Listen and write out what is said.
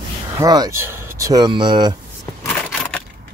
Right, turn the